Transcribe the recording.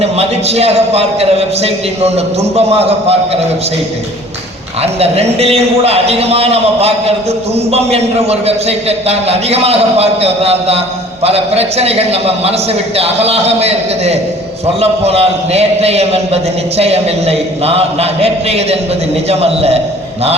மகிழ்ச்சியாக பார்க்கிற வெப்சைட், இன்னொன்று துன்பமாக பார்க்கிற வெப்சைட்டு. அந்த ரெண்டிலையும் கூட அதிகமாக நம்ம பார்க்கறது துன்பம் என்ற ஒரு வெப்சைட்டை தான் அதிகமாக பார்க்கிறதுனால தான் பல பிரச்சனைகள் நம்ம மனசை விட்டு அகலாகவே இருக்குது. சொல்லப்போனால் நேற்றையம் என்பது நிச்சயம் இல்லை, நேற்றையது என்பது நிஜமல்ல.